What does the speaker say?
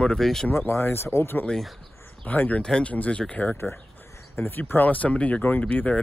Motivation, what lies ultimately behind your intentions is your character. And if you promise somebody you're going to be there at